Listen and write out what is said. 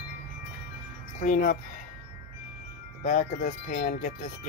Clean up the back of this pan, get this